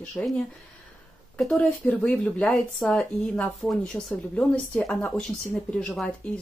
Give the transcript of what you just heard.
Женя, которая впервые влюбляется, и на фоне еще своей влюбленности она очень сильно переживает и